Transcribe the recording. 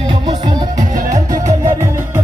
Musun? İncelendi bellerini.